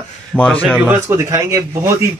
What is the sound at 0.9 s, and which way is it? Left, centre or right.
Speech, right.